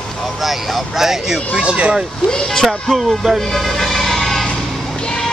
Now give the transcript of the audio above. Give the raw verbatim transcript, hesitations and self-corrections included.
All right, all right. Thank you. Appreciate All right. Trap Guru, baby.